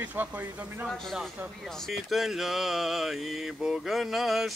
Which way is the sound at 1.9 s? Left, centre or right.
Centre.